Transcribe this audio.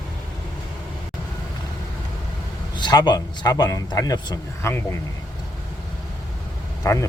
4번은 단엽순 항복령입니다. 단엽.